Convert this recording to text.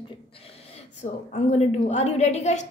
So I'm gonna do. Are you ready, guys?